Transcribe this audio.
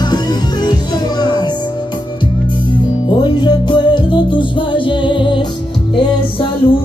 Hoy recuerdo tus valles, esa luz.